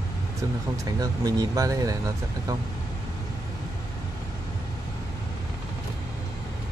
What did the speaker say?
Chứ nó không tránh được. Mình nhìn 3D này nó sẽ không.